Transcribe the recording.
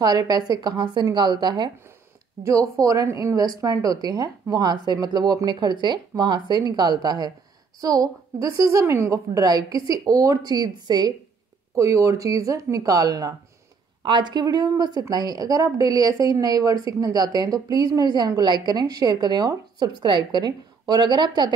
सारे पैसे कहाँ से निकालता है? जो फॉरेन इन्वेस्टमेंट होती है वहाँ से, मतलब वो अपने खर्चे वहाँ से निकालता है। So this is the meaning of derive, किसी और चीज़ से कोई और चीज़ निकालना। आज के वीडियो में बस इतना ही। अगर आप डेली ऐसे ही नए वर्ड सीखना चाहते हैं तो प्लीज़ मेरे चैनल को लाइक करें, शेयर करें और सब्सक्राइब करें। और अगर आप चाहते हैं।